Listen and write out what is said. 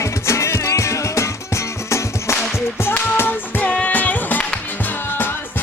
To you. Happy birthday, happy birthday.